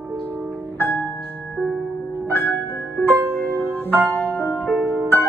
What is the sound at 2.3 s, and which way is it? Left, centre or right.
Music, left.